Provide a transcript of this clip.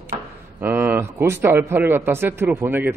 고스트 알파를 갖다 세트로 보내게.